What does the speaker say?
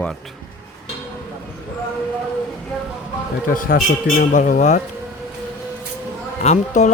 Word. এটা 67 নম্বর word, Amtala.